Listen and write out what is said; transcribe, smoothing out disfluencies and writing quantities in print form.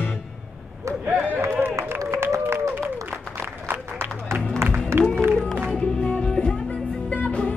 Make it like it never happens and that.